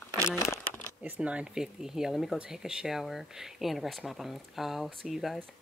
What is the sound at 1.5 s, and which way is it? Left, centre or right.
Speech, centre.